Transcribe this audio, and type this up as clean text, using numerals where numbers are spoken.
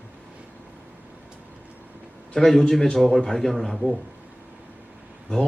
제가 요즘에 저걸 발견을 하고.